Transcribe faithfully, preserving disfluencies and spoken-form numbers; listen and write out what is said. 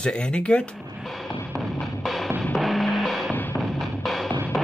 Is it any good?